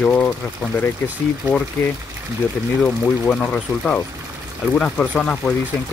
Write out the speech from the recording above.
Yo responderé que sí, porque yo he tenido muy buenos resultados. Algunas personas pues dicen que